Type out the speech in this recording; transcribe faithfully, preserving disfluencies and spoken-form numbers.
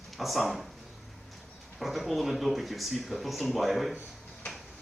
А саме, протоколами допитів свідка Турсунбаєвої.